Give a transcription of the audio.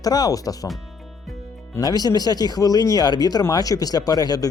Траустасон. На 80-й хвилині арбітр матчу після перегляду.